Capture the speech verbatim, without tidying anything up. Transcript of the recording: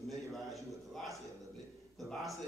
Familiarize you with Colossae a little bit. Colossae.